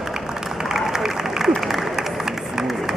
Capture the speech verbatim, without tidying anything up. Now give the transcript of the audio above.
すごい。